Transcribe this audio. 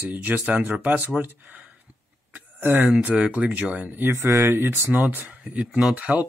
You just enter password and click join. If it not help.